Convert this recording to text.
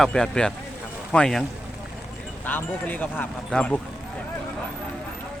988ห้อยหยัง ตามบุคลิกภาพครับ ตามบุค